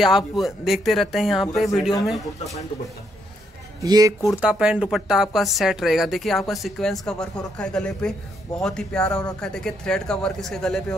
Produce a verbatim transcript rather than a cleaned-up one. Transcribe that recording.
आप देखते रहते हैं यहाँ पे वीडियो में। कुर्ता पैंट दुपट्टा, ये कुर्ता पैंट दुपट्टा आपका सेट रहेगा। देखिए आपका सीक्वेंस का वर्क हो रखा है गले पे, बहुत ही प्यारा हो रखा है। देखिए थ्रेड का वर्क इसके गले पे।